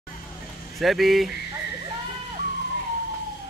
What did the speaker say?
Sebi.